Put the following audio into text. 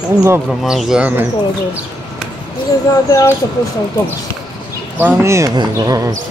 Dobro, možda ne. Kolodvor. Nisam znala da je auto postao autobus. Pa nije, nego.